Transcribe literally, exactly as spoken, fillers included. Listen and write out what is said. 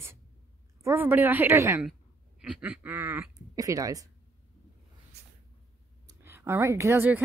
For everybody that hated him. If he dies. Alright, your.